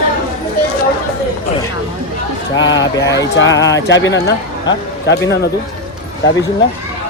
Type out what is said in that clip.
चहा प्यायचा. चहा पिणार ना? हा, चहा पिणार ना तू? चहा पिशील ना?